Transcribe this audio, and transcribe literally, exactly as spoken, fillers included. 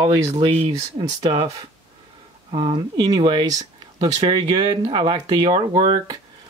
All these leaves and stuff. Um, anyways, looks very good. I like the artwork.